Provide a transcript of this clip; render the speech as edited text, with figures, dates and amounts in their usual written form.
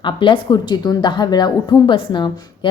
आपल्याच खुर्चीतून 10 वेळा उठून बसणं. या.